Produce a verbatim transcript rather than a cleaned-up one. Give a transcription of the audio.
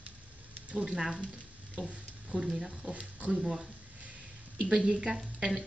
Goedenavond, of goedemiddag, of goedemorgen. Ik ben Jinka en